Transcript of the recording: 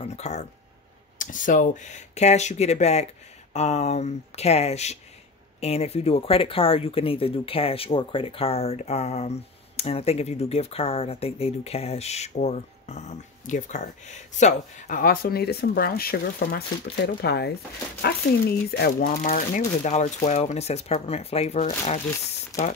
On the card. So cash, you get it back, cash. And if you do a credit card, you can either do cash or credit card. And I think if you do gift card, I think they do cash or gift card. So I also needed some brown sugar for my sweet potato pies. I seen these at Walmart and it was $1.12 and it says peppermint flavor. I just thought